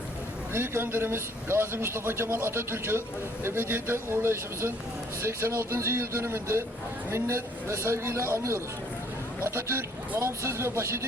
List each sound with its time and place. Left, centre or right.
0.5 s speech: right